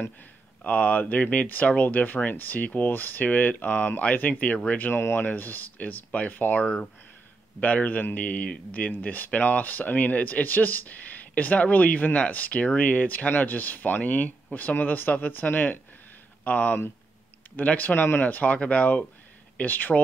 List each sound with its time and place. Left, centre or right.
0.7 s speech: left